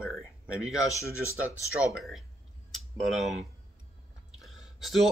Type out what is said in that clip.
Maybe you guys should have just stuck to strawberry. But still